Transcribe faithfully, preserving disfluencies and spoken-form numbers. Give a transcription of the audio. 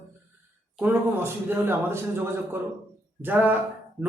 কোনো রকম অসুবিধা হলে আমাদের সাথে যোগাযোগ করো। যারা।